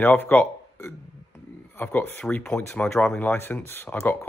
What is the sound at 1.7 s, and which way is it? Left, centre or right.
Speech, left.